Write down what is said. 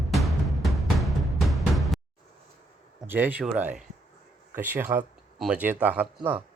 जय शिवराय. कसे आहात? मजेत आहात ना?